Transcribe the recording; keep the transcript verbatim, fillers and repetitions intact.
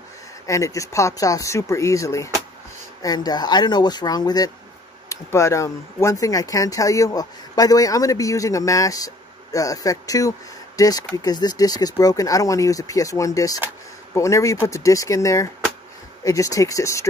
and it just pops off super easily. And uh, I don't know what's wrong with it, but um, one thing I can tell you, well, by the way, I'm gonna be using a Mass uh, Effect two disc because this disc is broken. I don't wanna use a P S one disc, but whenever you put the disc in there, it just takes it straight.